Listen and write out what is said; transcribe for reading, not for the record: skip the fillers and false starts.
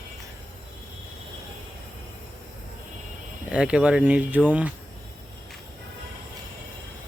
একেবারে নির্ঝুম।